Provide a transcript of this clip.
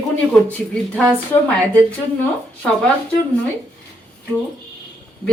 বেগুনি করছি বৃদ্ধাশ্রম মায়েদের জন্য, সবার জন্যই একটু।